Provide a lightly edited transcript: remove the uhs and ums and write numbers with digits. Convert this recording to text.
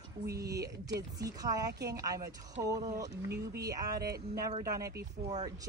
We did sea kayaking. I'm a total newbie at it, never done it before.